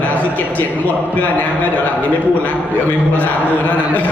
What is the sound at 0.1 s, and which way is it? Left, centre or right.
A man's voice, left.